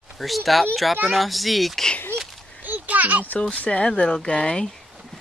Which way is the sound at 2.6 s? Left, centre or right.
Right.